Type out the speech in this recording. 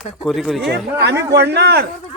कोरी कोरी. आम्ही फोडणार.